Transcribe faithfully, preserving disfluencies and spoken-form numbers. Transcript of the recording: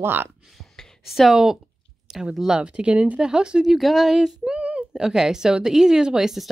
Lot. So I would love to get into the house with you guys. Okay, so the easiest place to start.